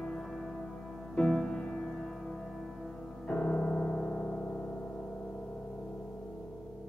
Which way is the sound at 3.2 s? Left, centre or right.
Left.